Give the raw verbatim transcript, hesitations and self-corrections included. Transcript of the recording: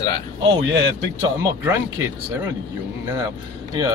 That. Oh yeah, big time. My grandkids, they're only young now. You know.